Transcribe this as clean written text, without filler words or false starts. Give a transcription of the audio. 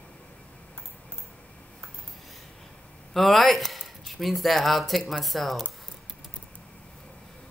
Alright, which means that I'll take myself.